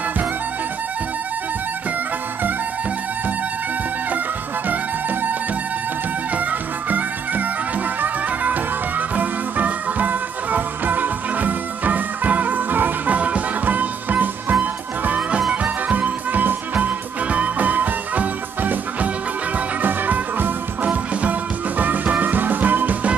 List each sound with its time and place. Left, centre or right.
6.9 s music: right